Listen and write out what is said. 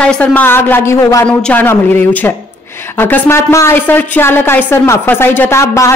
આઈસરમાં આગ લાગી હોવાનું જાણવા મળી રહ્યું છે. અકસ્માતમાં આઈસર ચાલક આઈસરમાં ફસાઈ જતા બહાર